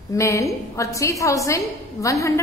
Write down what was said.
Men और 3100।